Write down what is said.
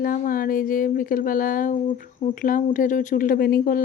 আর এই যে বিকেলবেলা উঠলাম, উঠে চুলটা বেনি করলাম।